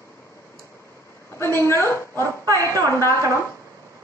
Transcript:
അപ്പൊ നിങ്ങളും ഉറപ്പായിട്ടും ഉണ്ടാക്കണം.